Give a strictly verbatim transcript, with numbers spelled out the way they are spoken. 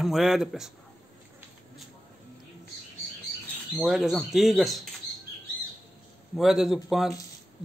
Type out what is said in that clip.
Moedas, pessoal. Moedas antigas. Moedas do P A N.